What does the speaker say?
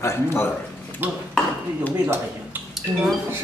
哎，大点。不，有味道还行。